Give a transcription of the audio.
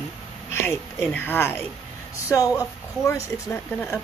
Hype and high. So of course it's not gonna